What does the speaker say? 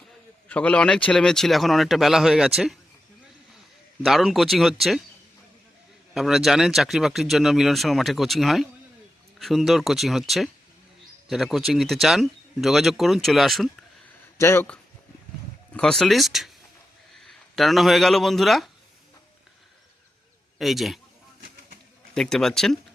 সকালে অনেক ছেলে মেয়ে ছিল, এখন অনেকটা বেলা হয়ে গেছে। দারুণ কোচিং হচ্ছে। আপনারা জানেন চাকরি বাকরির জন্য মিলন সংঘ মাঠে কোচিং হয়, সুন্দর কোচিং হচ্ছে। যারা কোচিং নিতে চান যোগাযোগ করুন, চলে আসুন। যাই হোক, খসড়া লিস্ট টানানো হয়ে গেল বন্ধুরা, এই যে দেখতে পাচ্ছেন।